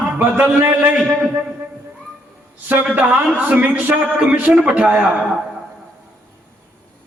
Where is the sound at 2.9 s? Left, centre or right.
Centre.